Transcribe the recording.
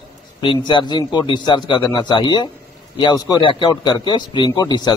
Spring charging को discharge कर देना चाहिए या उसको रैक आउट करके स्प्रिंग को डिस्चार्ज।